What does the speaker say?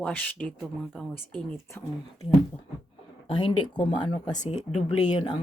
Wash dito, mga kangwis, init. Oh, tingnan ko. Ah, hindi ko maano kasi doble yun ang.